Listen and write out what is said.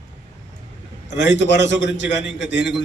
రైతు భరోసా గురించి కానీ ఇంకా దేని గురించి.